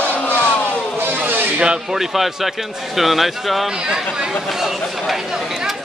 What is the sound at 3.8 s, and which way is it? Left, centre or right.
Speech, centre.